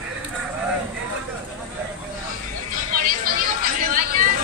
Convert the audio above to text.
Por eso digo que se vayan.